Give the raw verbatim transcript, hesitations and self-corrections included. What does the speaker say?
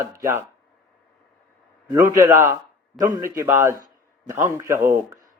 রাজ্জাক। লুটেরা, দুর্নীতিবাজ ধ্বংস হোক।